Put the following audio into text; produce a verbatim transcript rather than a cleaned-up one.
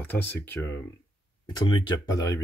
C'est que, étant donné qu'il n'y a pas d'arrivée.